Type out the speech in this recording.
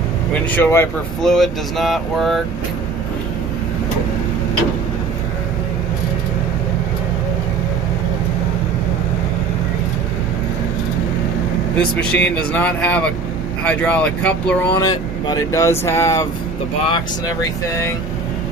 Windshield wiper fluid does not work. This machine does not have a hydraulic coupler on it, but it does have the box and everything.